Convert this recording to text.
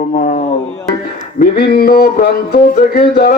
ফরমাও। বিভিন্ন প্রান্ত থেকে যারা।